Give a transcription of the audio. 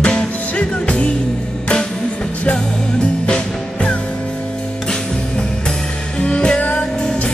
3 godziny zliczone.